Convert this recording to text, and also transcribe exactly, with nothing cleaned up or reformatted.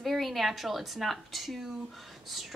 Very natural. It's not too strong.